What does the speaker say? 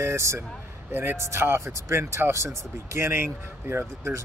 And it's tough. It's been tough since the beginning. You know, there's